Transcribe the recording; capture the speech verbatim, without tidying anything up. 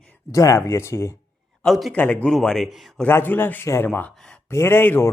જણાવીએ છીએ. આવતીકાલે ગુરુવારે રાજુલા શહેરમાં ભેરાઈ રોડ.